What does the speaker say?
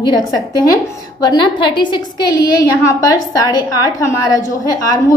भी रख सकते हैं, वरना 36 के लिए यहाँ पर 8.5 हमारा जो है आर्म।